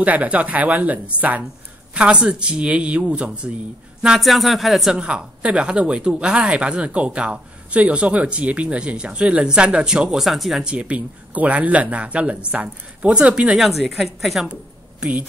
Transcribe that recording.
代表叫台湾冷杉，它是孑遗物种之一。那这张上面拍的真好，代表它的纬度，它的海拔真的够高，所以有时候会有结冰的现象。所以冷杉的球果上竟然结冰，果然冷啊，叫冷杉。不过这个冰的样子也太像鼻。